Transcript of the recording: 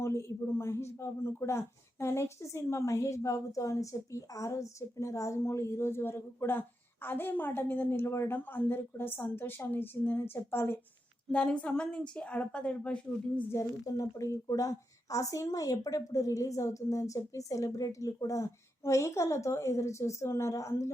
ఇప్పుడు మహేష్ బాబును కూడా నా నెక్స్ట్ సినిమా మహేష్ బాబుతో అని చెప్పి ఆ రోజు చెప్పిన రాజమౌళి ఈ రోజు వరకు కూడా అదే మాట మీద నిలబడడం అందరికి కూడా సంతోషాన్ని ఇచ్చిందని చెప్పాలి. దానికి సంబంధించి అడపదడప షూటింగ్స్ జరుగుతున్నప్పటికీ కూడా ఆ సినిమా ఎప్పుడెప్పుడు రిలీజ్ అవుతుందని చెప్పి సెలబ్రిటీలు కూడా వెయ్యి కళ్ళతో ఎదురు చూస్తూ ఉన్నారు. అందులో.